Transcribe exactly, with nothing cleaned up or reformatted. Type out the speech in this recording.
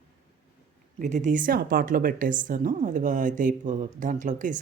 ఇది తీసి ఆ పాట్లో పెట్టేస్తాను. అది అయితే అయిపో దాంట్లోకి.